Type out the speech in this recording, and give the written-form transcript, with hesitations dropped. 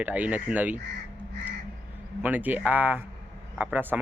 આવી નથી નવી. પણ જે આ આપણા સમાજ.